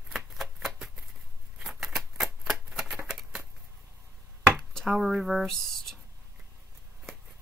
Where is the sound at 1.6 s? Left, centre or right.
Centre.